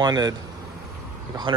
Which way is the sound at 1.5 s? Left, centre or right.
Centre.